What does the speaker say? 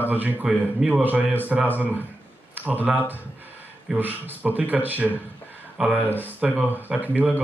Bardzo dziękuję. Miło, że jest razem od lat już spotykać się, ale z tego tak miłego.